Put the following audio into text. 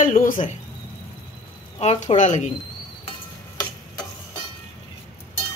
Loose है और थोड़ा लगेंगे।